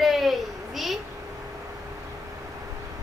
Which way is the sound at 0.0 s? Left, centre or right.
Centre.